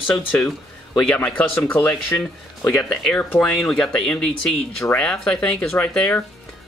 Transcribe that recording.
Episode 2. We got my custom collection. We got the airplane. We got the MDT draft, I think, is right there.